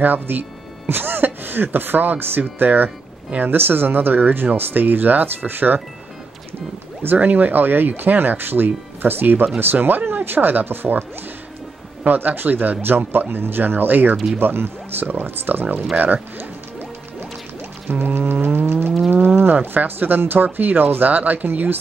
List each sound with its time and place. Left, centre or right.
0.0 s speech: right
0.8 s speech: right
7.2 s speech: right
12.0 s speech: right
14.4 s speech: right
16.0 s speech: right
17.8 s music: right
18.1 s speech: right